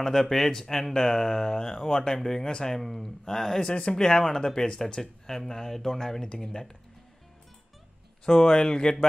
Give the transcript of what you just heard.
Another page, and what I'm doing is I simply have another page, that's it. I don't have anything in that. So I'll get back.